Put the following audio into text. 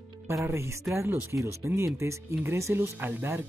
Para registrar los giros pendientes, ingréselos al dar